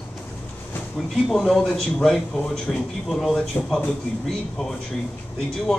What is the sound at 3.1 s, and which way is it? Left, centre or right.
A man's voice, centre.